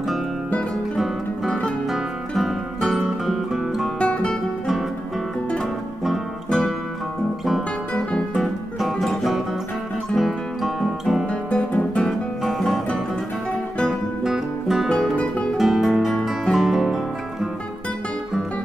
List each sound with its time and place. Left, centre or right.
1.9 s music: centre
4.0 s guitar: centre
6.0 s music: centre
8.4 s music: centre
11.2 s music: left
12.0 s music: centre
14.2 s music: centre
14.9 s guitar: centre
15.1 s guitar: centre
15.5 s music: centre